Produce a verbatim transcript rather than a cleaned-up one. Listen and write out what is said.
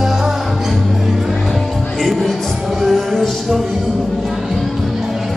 И представляю, что иду.